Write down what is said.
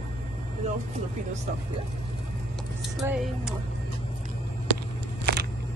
Little Filipino stuff, yeah. Slay.